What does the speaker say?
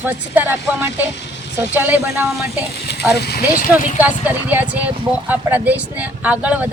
સ્વચ્છતા રાખવા માટે, શૌચાલય બનાવવા માટે ઓર દેશનો વિકાસ કરી રહ્યા છે. આપણા દેશને આગળ.